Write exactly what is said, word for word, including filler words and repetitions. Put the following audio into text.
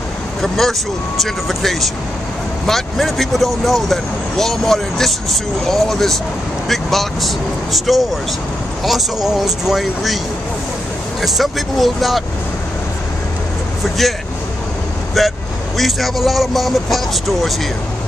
Commercial gentrification. My, many people don't know that Walmart, in addition to all of its big box stores, also owns Duane Reade. And some people will not forget that we used to have a lot of mom and pop stores here.